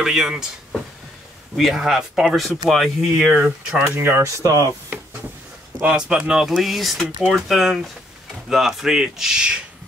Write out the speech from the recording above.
Brilliant. We have power supply here, charging our stuff. Last but not least, important, the fridge.